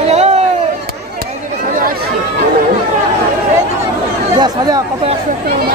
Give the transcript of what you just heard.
সাজা কত? 101 টাকা।